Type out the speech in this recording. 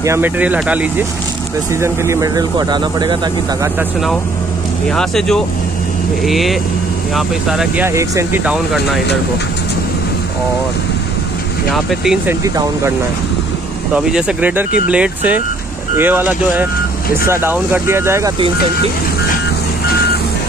यहाँ मटेरियल हटा लीजिए, प्रेसिजन के लिए मटेरियल को हटाना पड़ेगा ताकि धागा टच ना हो। यहाँ से जो ये यहाँ पे इशारा किया, 1 सेंटी डाउन करना है इधर को, और यहाँ पे 3 सेंटी डाउन करना है। तो अभी जैसे ग्रेडर की ब्लेड से ये वाला जो है हिस्सा डाउन कर दिया जाएगा 3 सेंटी।